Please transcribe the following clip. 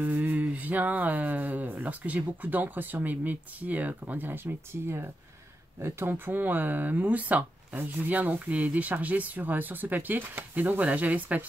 Viens, lorsque j'ai beaucoup d'encre sur mes petits, comment dirais-je, mes petits tampons mousse, je viens donc les décharger sur ce papier. Et donc voilà, j'avais ce papier.